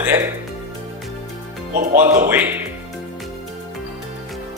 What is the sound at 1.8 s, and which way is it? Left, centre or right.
Speech, right.